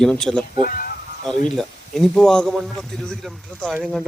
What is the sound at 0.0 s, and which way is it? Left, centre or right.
Speech, centre.